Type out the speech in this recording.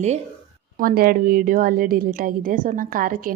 ಒಂದೆರಡು ವೀಡಿಯೋ ಅಲ್ಲಿ ಡಿಲೀಟ್ ಆಗಿದೆ. ಸೊ ನಾನು ಖಾರಕ್ಕೆ.